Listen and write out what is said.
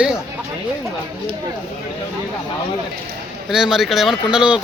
నేను మరి ఇక్కడ ఏమైనా కుండలు.